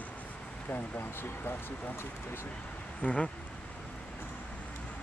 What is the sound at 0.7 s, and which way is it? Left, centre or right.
Speech, left.